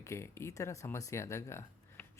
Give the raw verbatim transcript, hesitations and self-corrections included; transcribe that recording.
ಈ ಥರ ಸಮಸ್ಯೆ ಆದಾಗ.